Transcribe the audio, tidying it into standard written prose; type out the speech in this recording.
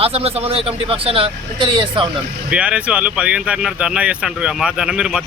సమన్వయ కమిటీ పక్షాన తెలియజేస్తా ఉన్నాను. బీఆర్ఎస్ వాళ్ళు 15 తారీఖున ధర్నా చేస్తుంటారు, మా ధర్నా మీరు.